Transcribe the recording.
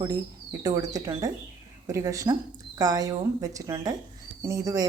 പൊടി ഇട്ട് കൊടുത്തിട്ടുണ്ട്. ഒരു കഷ്ണം കായവും വെച്ചിട്ടുണ്ട്. ഇനി ഇത്.